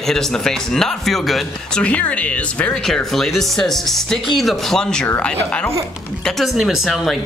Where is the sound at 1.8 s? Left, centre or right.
Centre.